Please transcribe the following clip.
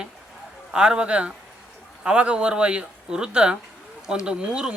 ಆರುವಾಗ ಆವಾಗ ಓರ್ವ ವೃದ್ಧ ಒಂದು ಮೂರು.